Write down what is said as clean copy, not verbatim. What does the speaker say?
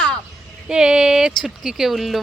এ ছুটকিকে Ullu.